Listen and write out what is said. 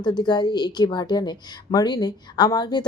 અધિકારી એ કે ભાટિયાને મળીને આ માગણી.